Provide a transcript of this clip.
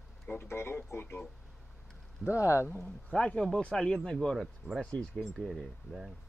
От барокко до. Да, ну, Харьков был солидный город в Российской империи, да.